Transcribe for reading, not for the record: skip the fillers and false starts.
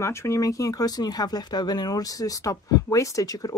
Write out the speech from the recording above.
Much when you're making a coaster and you have leftover, and in order to stop wastage, you could